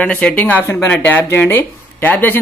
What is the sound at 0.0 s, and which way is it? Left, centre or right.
Speech, centre.